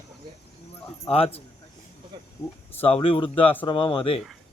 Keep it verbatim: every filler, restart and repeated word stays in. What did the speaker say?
आज सावली वृद्ध आश्रमामध्ये.